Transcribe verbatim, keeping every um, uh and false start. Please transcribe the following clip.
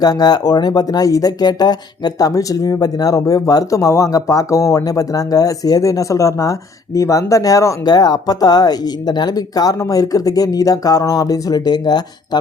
இருக்காங்க. உடனே பார்த்தீங்கன்னா இதை கேட்ட இங்கே தமிழ் செல்வியுமே பார்த்தீங்கன்னா ரொம்பவே வருத்தமாகவும் அங்கே பார்க்கவும் உடனே பார்த்தீங்கன்னா அங்கே சேது என்ன சொல்கிறாருன்னா, நீ வந்த நேரம் இங்கே அப்பத்தா இந்த நிலைமைக்கு காரணமாக இருக்கிறதுக்கே நீ தான் காரணம் அப்படின்னு சொல்லிட்டு இங்கே.